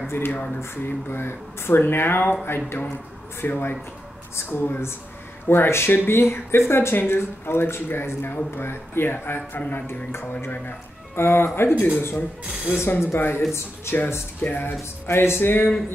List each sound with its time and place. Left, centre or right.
0.1 s speech: left
11.1 s speech: left
12.4 s speech: centre
12.8 s speech: left
14.8 s speech: left